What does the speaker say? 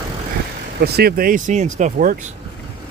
Let's see if the AC and stuff works.